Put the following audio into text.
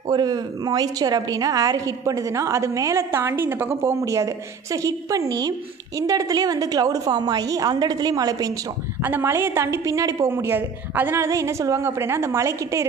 ஒரு மாய்ஸ்சர் அப்படின்னா ஏர் ஹிட் பண்ணுதுன்னா அது மேலே தாண்டி இந்த பக்கம் போக முடியாது. ஸோ ஹிட் பண்ணி இந்த இடத்துலேயே வந்து க்ளவுடு ஃபார்ம் ஆகி அந்த இடத்துலேயே மழை பெஞ்சிரும். அந்த மழையை தாண்டி பின்னாடி போக முடியாது. அதனால தான் என்ன சொல்லுவாங்க அப்படின்னா அந்த மலைக்கிட்ட.